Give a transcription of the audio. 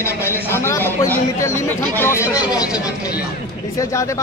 हमारा तो कोई लिमिट हम क्रॉस कर इससे ज़्यादा।